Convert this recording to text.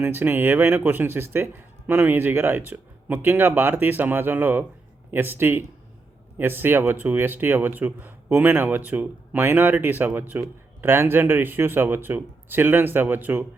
సంబంధించిన ఏవైనా క్వశ్చన్స్ ఇస్తే మనం ఈజీగా రాయొచ్చు. ముఖ్యంగా భారతీయ సమాజంలో ఎస్టీ, ఎస్సీ అవ్వచ్చు, ఎస్టీ అవ్వచ్చు, ఉమెన్ అవ్వచ్చు, మైనారిటీస్ అవ్వచ్చు, ట్రాన్స్జెండర్ ఇష్యూస్ అవ్వచ్చు, చిల్డ్రన్స్ అవ్వచ్చు.